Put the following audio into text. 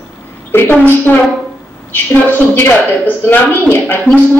При том, что 409 постановление отнесло